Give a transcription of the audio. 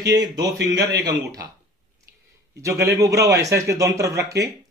देखिए, दो फिंगर एक अंगूठा जो गले में उभरा हुआ है, ऐसा इसके दोनों तरफ रख के।